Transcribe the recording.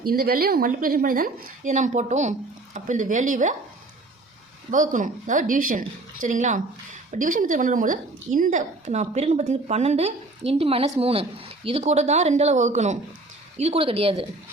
இந்த value multiplication பண்ணி தான் இதை நம்ம போட்டோம். அப்போ இந்த வேல்யூவை வகுக்கணும், அதாவது டிவிஷன், சரிங்களா? இப்போ டிவிஷன் மெத்தட் பண்ணும்போது இந்த நான் பெருக்கணும் பார்த்தீங்கன்னா 12 இன்ட்டு மைனஸ் 3, இது கூட தான் ரெண்டால் வகுக்கணும், இது கூட கிடையாது.